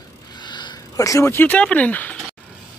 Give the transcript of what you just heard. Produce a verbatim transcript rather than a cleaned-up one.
Let's see what keeps happening.